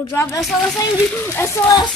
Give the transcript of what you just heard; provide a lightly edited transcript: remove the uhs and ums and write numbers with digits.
Drop SLS AMG, SLS.